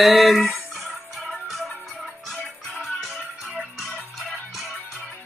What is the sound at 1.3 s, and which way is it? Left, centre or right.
Music, centre.